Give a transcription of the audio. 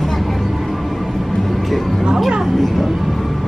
Okay. Ahora.